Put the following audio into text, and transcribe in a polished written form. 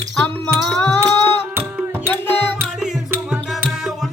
அம்மா என்ன மடியில் சுமந்தவ.